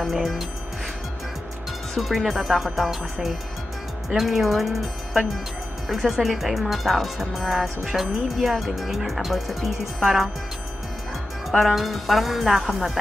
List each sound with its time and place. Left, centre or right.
0.0 s speech: centre
2.0 s speech: centre
4.1 s speech: centre
11.5 s speech: centre